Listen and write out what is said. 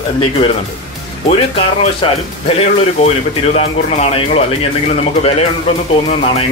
അതിലേക്ക് വരുന്നുണ്ട്. ഒരു കാരണവശാലും വിലയുള്ള ഒരു കോയിൻ, ഇപ്പൊ തിരുവിതാംകൂറിന്റെ നാണയങ്ങളോ അല്ലെങ്കിൽ എന്തെങ്കിലും നമുക്ക് വിലയുണ്ടെന്ന് തോന്നുന്ന നാണയങ്ങൾ.